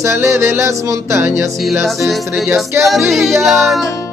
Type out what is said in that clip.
Sale de las montañas y las estrellas que brillan.